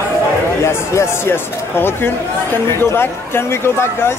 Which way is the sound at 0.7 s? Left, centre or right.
Left.